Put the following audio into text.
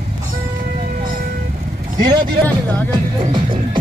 धीरे धीरे आगे।